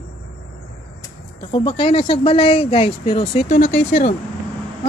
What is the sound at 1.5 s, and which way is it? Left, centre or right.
Speech, left.